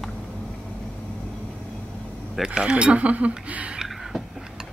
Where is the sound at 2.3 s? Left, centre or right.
Centre; by 3.7 s right.